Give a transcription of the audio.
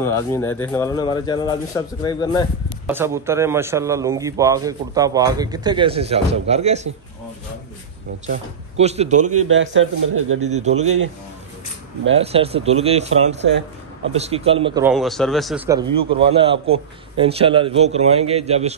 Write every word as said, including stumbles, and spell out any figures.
आदमी नए देखने वालों ने हमारे चैनल आदमी सब्सक्राइब करना है। सब उतर है माशाल्लाह, लुंगी पा के, कुर्ता पा के। कितने गए सी साहब? सब घर गए सी? अच्छा, कुछ तो धुल गई बैक साइड तो मेरे गड्डी दी धुल गई, बैक साइड से धुल गई, फ्रंट से। अब इसकी कल मैं करवाऊंगा सर्विस, इसका रिव्यू करवाना है आपको इंशाल्लाह, वो करवाएंगे जब।